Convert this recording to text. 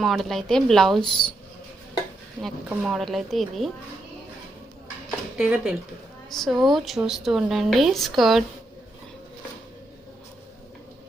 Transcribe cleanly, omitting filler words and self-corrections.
Model అయితే blouse neck model అయితే ఇది. తెలుపు. సో చూస్తూ ఉండండి స్కర్ట్.